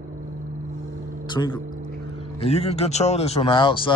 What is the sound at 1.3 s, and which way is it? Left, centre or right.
Speech, centre.